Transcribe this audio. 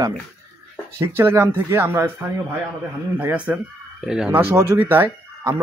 গ্রামে। শিকচালা গ্রাম থেকে আমরা স্থানীয় ভাই, আমাদের হান্নান ভাই আছেন, ওনার সহযোগিতায় আমরা।